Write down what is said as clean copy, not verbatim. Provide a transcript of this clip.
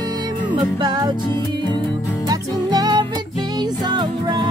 About you, that's when everything's alright.